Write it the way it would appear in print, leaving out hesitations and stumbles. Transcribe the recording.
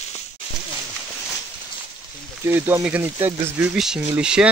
To etu ami khan etia gooseberry bi singi loise.